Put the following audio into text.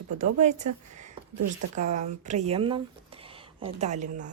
Подобається, дуже така приємна. Далі в нас.